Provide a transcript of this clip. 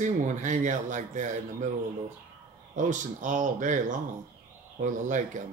Seen one hang out like that in the middle of the ocean all day long, or the lake, I